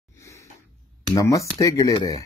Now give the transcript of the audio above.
ನಮಸ್ತೆ ಗೆಳೆಯರೆ.